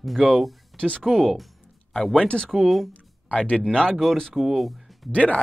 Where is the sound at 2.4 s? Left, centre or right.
Centre.